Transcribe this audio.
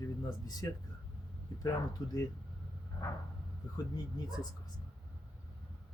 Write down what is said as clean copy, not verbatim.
Від нас беседка, і прямо туди. Виходні дні — це сказка.